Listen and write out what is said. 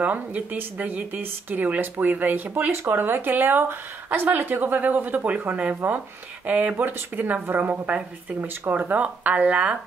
Γιατί η συνταγή της κυριούλας που είδα είχε πολύ σκόρδο και λέω ας βάλω κι εγώ, βέβαια εγώ δεν το πολύ χωνεύω. Μπορεί το σπίτι να βρώμο, έχω πάρει αυτή τη στιγμή σκόρδο, αλλά.